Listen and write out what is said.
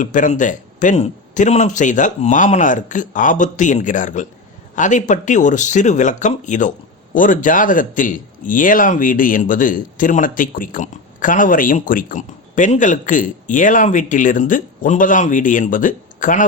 பிறந்த பெண் திருமணம் செய்தால் மாமனாருக்கு ஆபத்து என்கிறார்கள். அதை பற்றி ஒரு சிறு விளக்கம் இதோ. ஒரு ஜாதகத்தில் ஏழாம் வீடு என்பது திருமணத்தை குறிக்கும், கணவரையும் குறிக்கும். பெண்களுக்கு ஏழாம் வீட்டிலிருந்து ஒன்பதாம் வீடு என்பது கணவர்.